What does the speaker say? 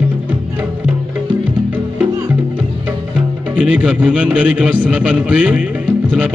Ini gabungan dari kelas 8B, 8.